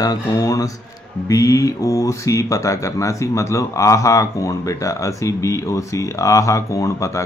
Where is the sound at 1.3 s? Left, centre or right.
Left.